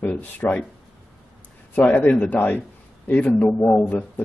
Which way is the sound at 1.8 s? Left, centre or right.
Left.